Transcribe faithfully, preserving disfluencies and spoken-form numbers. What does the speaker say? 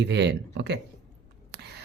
Given, okay.